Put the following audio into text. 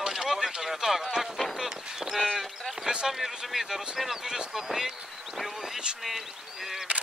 Продихів, так, тобто ви самі розумієте, рослина дуже складний біологічний.